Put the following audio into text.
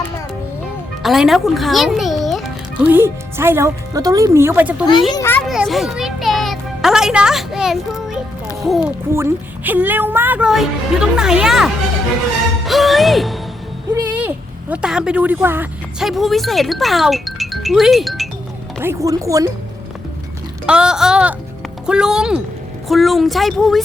อะไรนะคุณเขา รีบหนี เฮ้ยใช่แล้วเราต้องรีบหนีออกไปจากตรงนี้ ครับเหรียญผู้วิเศษ อะไรนะ เหรียญผู้วิเศษ โอ้โหคุณเห็นเร็วมากเลย อยู่ตรงไหนอะเฮ้ยพี่ดีเราตามไปดูดีกว่า ใช่ผู้วิเศษหรือเปล่าอุ้ยไปคุณ เออคุณลุง คุณลุงใช่ผู้วิ